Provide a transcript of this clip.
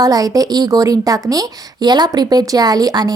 అయితే ఈ గోరింటాక్ని ఎలా ప్రిపేర్ చేయాలి అనే.